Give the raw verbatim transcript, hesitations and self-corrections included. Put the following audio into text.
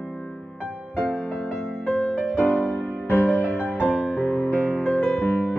(no speech)